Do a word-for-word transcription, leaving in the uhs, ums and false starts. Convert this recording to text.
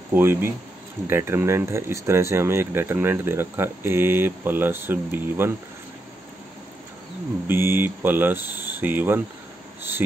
कोई भी डेटर्मिनेंट है। इस तरह से हमें एक डेटर्मिनेंट दे रखा है A plus B one B plus C one C।